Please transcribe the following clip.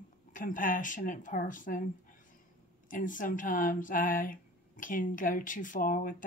compassionate person, and sometimes I can go too far with